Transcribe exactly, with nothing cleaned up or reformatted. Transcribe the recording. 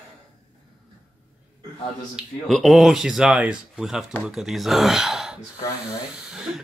How does it feel? Oh, his eyes. We have to look at his eyes. He's crying, right?